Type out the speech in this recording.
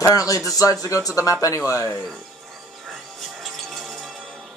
Apparently it decides to go to the map anyway.